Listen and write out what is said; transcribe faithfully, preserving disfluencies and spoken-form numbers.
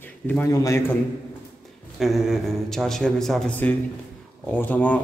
Liman yoluna yakın, ee, çarşıya mesafesi, ortama.